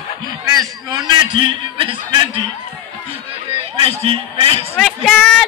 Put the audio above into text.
Wes ngono di, wes ben di. Wes di, wes. Wes.